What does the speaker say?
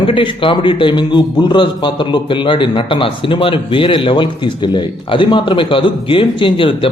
Venkatesh comedy timing, Bulraj పాత్రలో పిల్లాడి నటన సినిమాని వేరే లెవెల్ కి తీసుకెళ్లాయి. అది మాత్రమే కాదు, గేమ్ చేంజర్.